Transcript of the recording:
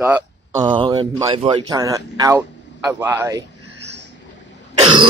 Up, and my voice kind of out of I.